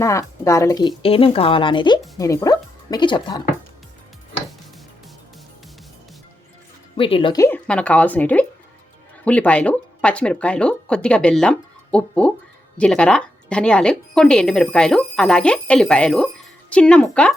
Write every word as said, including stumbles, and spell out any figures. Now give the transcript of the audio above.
గారెలకి ఏమేమి కావాలనేది నేను ఇప్పుడు మీకు చెప్తాను. వీటిల్లోకి మనకు కావాల్సినవి ఉల్లిపాయలు, పచ్చిమిరపకాయలు, కొద్దిగా బెల్లం, ఉప్పు, జీలకర్ర, ధనియాలు, కొన్ని ఎండుమిరపకాయలు, అలాగే ఎల్లిపాయలు, చిన్న ముక్క.